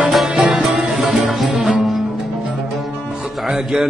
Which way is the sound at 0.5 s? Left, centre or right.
Centre.